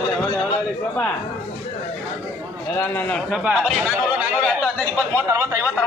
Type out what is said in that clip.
ಬರೀ 400, 410, 15, 20, 30, 40, 50.